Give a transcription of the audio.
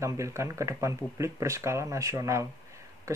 Tampilkan ke depan publik berskala nasional.